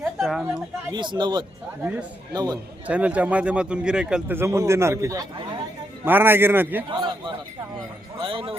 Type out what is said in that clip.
96. 20 90. 20 90. चॅनलच्या माध्यमातून गिरायकाल तर जमून देणार की? मारणार गिरणार की?